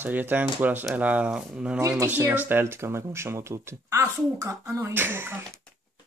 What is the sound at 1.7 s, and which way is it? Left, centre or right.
Speech, right.